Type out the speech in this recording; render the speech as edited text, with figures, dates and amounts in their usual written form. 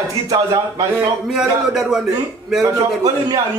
3,000, my shop. Me, I don't know that one de. Me, I don't know that one. Only me and